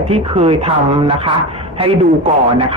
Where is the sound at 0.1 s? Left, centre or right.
Centre.